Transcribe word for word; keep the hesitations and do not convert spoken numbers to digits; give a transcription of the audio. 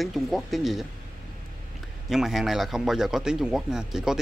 Tiếng Trung Quốc, tiếng gì á. Nhưng mà hàng này là không bao giờ có tiếng Trung Quốc nha, chỉ có tiếng.